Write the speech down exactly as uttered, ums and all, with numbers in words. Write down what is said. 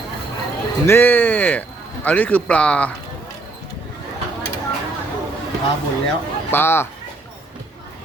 นี่ อันนี้คือปลา ปลาหมดแล้ว ปลา